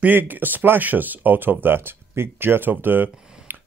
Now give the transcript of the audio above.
big splashes out of that, big jet of the